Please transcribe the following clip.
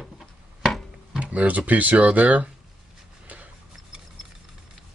There's a PCR there.